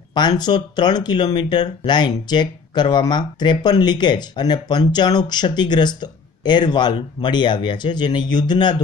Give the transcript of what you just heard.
503 kilometre line check કરવામાં 53 leakage અને 95 ક્ષતિગ્રસ્ત એર વાલ્વ મળી આવ્યા છે, જેને યુદ્ધના